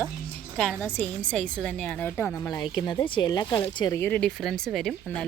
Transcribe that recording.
കാണുന്ന same size തന്നെയാണ് കേട്ടോ നമ്മൾ അയക്കുന്നത്. എല്ലാ കളർ ചെറിയൊരു ഡിഫറൻസ് വരും, എന്നാലും.